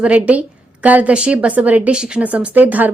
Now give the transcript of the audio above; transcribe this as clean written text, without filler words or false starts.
ರೆಡ್ಡಿ, ಕಾರ್ಯದರ್ಶಿ, ಬಸವರೆಡ್ಡಿ ಶಿಕ್ಷಣ ಸಂಸ್ಥೆ, ಧಾರವಾಡ.